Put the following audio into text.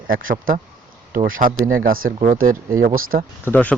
এক সপ্তাহ। তো 7 দিনে গাছের গ্রোথের এই অবস্থা। তো দর্শক।